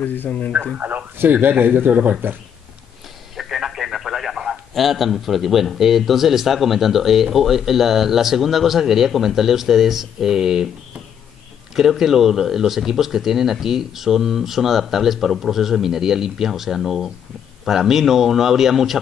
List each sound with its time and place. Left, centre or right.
0.0 s speech: left
0.7 s speech: right
1.9 s speech: right
3.3 s speech: centre
11.7 s speech: centre